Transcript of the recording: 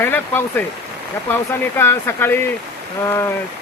भयानक पाऊस आहे. या पावसाने का सकाळी.